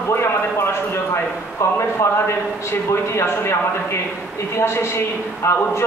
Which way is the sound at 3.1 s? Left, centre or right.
Left.